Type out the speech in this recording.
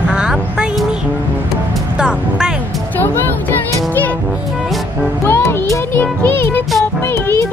Apa ini? Topeng. Coba Uja lihat, Ki. Ini. Wah, iya nih Ki, ini topeng. Ih,